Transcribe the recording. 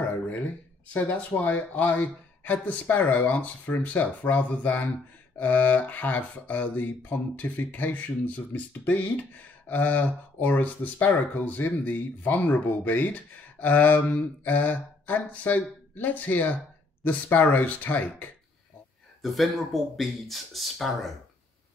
Really. So that's why I had the Sparrow answer for himself rather than have the pontifications of Mr. Bede, or as the Sparrow calls him, the Venerable Bede. And so let's hear the Sparrow's take. The Venerable Bede's Sparrow.